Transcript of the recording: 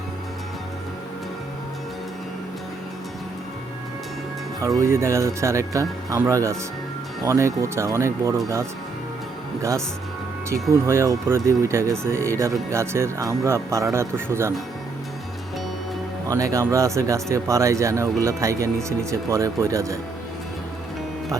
আর ওই যে দেখা যাচ্ছে আরেকটা আমড়া গাছ, অনেক উঁচা, অনেক বড় গাছ। গাছ চিকুন হয়ে উপরে দিয়ে উঠে গেছে। এটার গাছের আমরা পাড়াটা এত সোজা না, অনেক আমরা আছে গাছ থেকে পাড়াই যায় না, ওগুলা থাইকে নিচে নিচে পরে পইরা যায়।